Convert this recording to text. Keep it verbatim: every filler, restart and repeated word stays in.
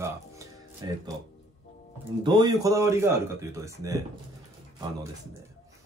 えっと、どういうこだわりがあるかというとですね、あのですね、